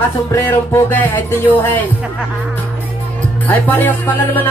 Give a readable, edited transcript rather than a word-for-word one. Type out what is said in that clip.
Sombrerong pugay ay tiyuhay. Ay parehas pala naman.